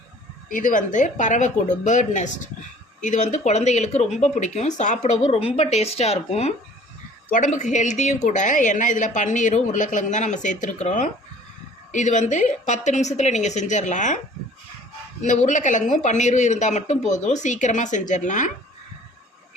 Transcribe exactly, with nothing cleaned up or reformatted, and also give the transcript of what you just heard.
இது வந்து பறவைக்கூடு, bird next. இது வந்து குழந்தைகளுக்கு ரொம்ப பிடிக்கும், சாப்பிடவும் ரொம்ப டேஸ்ட்டாக இருக்கும், உடம்புக்கு ஹெல்த்தியும் கூட. ஏன்னா இதில் பன்னீரும் உருளைக்கிழங்கு தான் நம்ம சேர்த்துருக்குறோம். இது வந்து பத்து நிமிஷத்தில் நீங்கள் செஞ்சிடலாம். இந்த உருளைக்கிழங்கும் பன்னீரும் இருந்தால் மட்டும் போதும், சீக்கிரமாக செஞ்சிடலாம்.